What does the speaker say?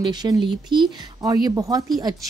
ली थी और ये बहुत ही अच्छी।